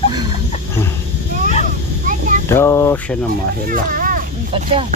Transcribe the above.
Đó sẽ nằm mà hết là.